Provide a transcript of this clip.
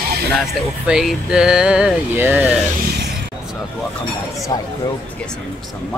A nice little fade there, yes. So I thought I'd come down to Thai Grill to get some.